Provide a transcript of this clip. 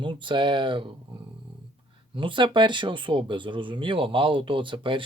Ну, це перші особи, зрозуміло. Мало того, це перші.